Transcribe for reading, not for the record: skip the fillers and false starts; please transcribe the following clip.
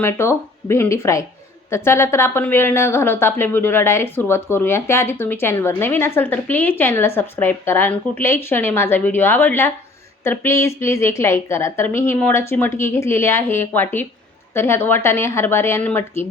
Tomato भेंडी fry. तर चला तर आपण वेळ न घालवता आपल्या व्हिडिओला डायरेक्ट सुरुवात करूया. त्याआधी तुम्ही चॅनलवर नवीन असाल तर प्लीज चॅनलला सबस्क्राईब करा आणि कुठल्याही क्षणी माझा व्हिडिओ आवडला तर प्लीज प्लीज एक लाईक करा. तर मी ही मोडाची मटकी घेतलेली आहे एक वाटी. तर ह्यात वाटाणे, हरभरे आणि मटकी.